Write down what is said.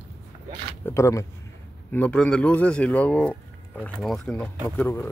Espérame. No prende luces y luego... Ay, no, es que no quiero.